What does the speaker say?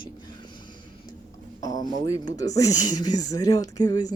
А малий буде сидіти без зарядки весь.